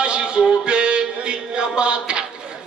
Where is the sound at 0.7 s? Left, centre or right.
Right.